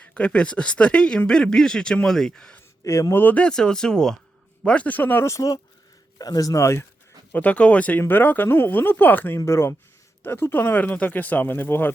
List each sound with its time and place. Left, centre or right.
0.0 s speech: centre
2.8 s a man's voice: left
3.2 s speech: centre
5.3 s speech: left
7.3 s a man's voice: centre